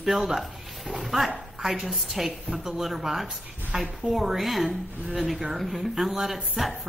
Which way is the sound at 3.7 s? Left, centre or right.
Right.